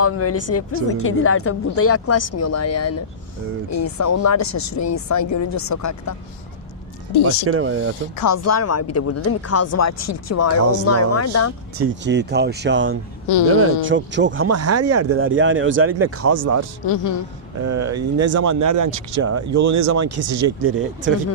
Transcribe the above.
Böyle şey yapıyoruz da kediler tabii burada yaklaşmıyorlar yani. İnsan, onlar da şaşırıyor insan görünce sokakta. Değişik. Başka ne var hayatım? Kazlar var bir de burada, değil mi? Kaz var, tilki var, onlar var da. Tilki, tavşan, değil mi? Çok çok ama her yerdeler yani, özellikle kazlar. Ne zaman nereden çıkacağı, yolu ne zaman kesecekleri, trafik.